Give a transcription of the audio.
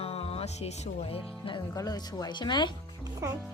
อ๋อ สีสวยนาเอิงก็เลยสวยใช่ไหม ใช่。